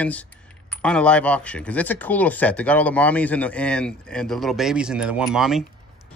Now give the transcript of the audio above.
On a live auction, because it's a cool little set. They got all the mommies and the little babies and then the one mommy.